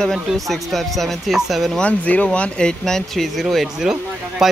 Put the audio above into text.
72657371 01893080।